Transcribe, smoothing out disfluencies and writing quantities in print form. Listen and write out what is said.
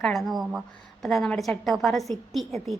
കടന്നു പോകുമ്പോൾ. അപ്പോൾ അതാ നമ്മുടെ ചട്ടുകപ്പാറ സിറ്റി എത്തി.